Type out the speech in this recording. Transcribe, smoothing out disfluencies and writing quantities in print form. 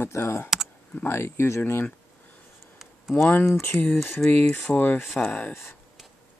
With my username 12345.